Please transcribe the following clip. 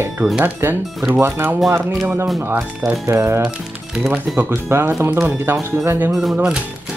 Kayak donat dan berwarna-warni teman-teman. Astaga, ini pasti bagus banget teman-teman. Kita masukin keranjang dulu teman-teman.